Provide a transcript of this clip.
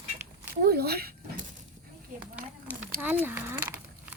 อุ้ยร้อน ร้อนเหรอ?